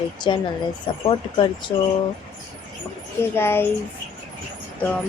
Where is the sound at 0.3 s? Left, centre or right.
Left.